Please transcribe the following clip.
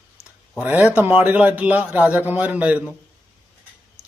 കുറേ തെമ്മാടികളായിട്ടുള്ള രാജാക്കന്മാരുണ്ടായിരുന്നു.